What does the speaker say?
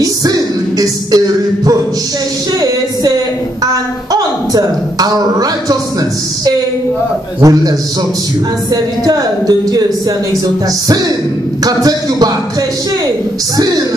Sin is a reproach. Péché, c'est une honte. And righteousness Et will exalt you. Un serviteur de Dieu, c'est une exhortation. Sin can take you back. Péché Sin.